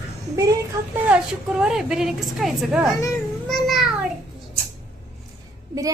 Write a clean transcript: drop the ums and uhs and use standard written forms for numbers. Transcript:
बिर्याणी खात नाही आज, शुक्रवार आहे. बिर्याणी कसं खायचं ग? मला आवडते. बिर्याणी.